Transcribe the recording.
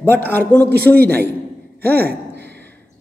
But আর কোনো কিছুই নাই। হ্যাঁ।